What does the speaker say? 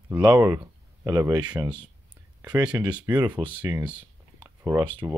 lower elevations, creating these beautiful scenes for us to